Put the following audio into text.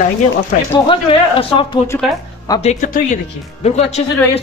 आएंगे और फ्राई। पोहा जो है सॉफ्ट हो चुका है, आप देख सकते हो। ये देखिए बिल्कुल अच्छे से जो है ये।